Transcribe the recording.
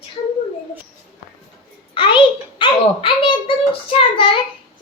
छान बोलायला. आई, आणि एकदम छान झालं.